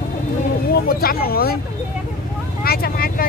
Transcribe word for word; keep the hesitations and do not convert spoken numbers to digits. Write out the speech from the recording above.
Mua một trăm rồi. Hai trăm hai cây.